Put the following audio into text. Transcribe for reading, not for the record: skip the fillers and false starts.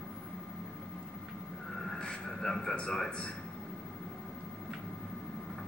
Verdammt, was soll's.